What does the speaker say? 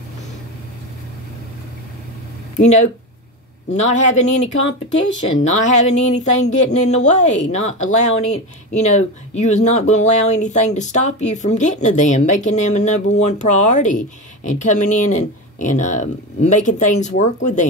You know, not having any competition, not having anything getting in the way, not allowing it, you know, you was not going to allow anything to stop you from getting to them, making them a number one priority and coming in and making things work with them.